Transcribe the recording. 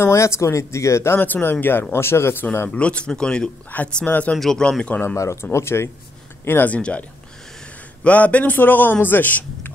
حمایت کنید دیگه. دمتونم گرم، عاشقتونم، لطف می‌کنید، حتما حتما جبران می‌کنم براتون. Okay، این از این جریان و بریم سراغ آموزش.